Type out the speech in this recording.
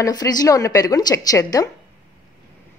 మనం ఫ్రిడ్జ్లో ఉన్న పెరుగును చెక్ చేద్దాం.